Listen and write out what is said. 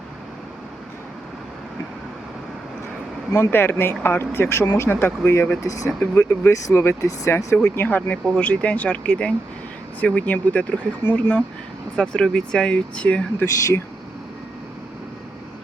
Модерний арт, якщо можна так висловитися. Сьогодні гарний погожий день, жаркий день. Сьогодні буде трохи хмурно, завтра обіцяють дощі.